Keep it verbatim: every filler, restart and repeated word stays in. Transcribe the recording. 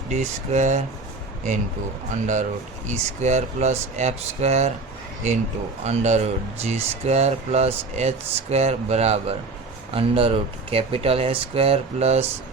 D square into under root E square plus F square into under root G square plus H square બરાબર under root capital A square plus.